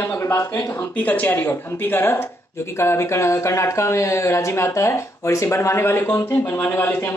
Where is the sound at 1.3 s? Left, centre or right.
Left.